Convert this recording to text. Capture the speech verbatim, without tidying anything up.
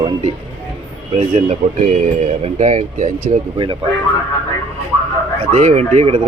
வண்டி பிரேசிலில் போட்டு ரெண்டாயிரத்தி அஞ்சில் துபாயில் பார்த்தேன். அதே வண்டியே கிட்டத்தட்ட.